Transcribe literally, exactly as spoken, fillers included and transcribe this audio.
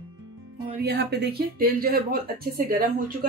और यहाँ पे देखिए तेल जो है बहुत अच्छे से गर्म हो चुका।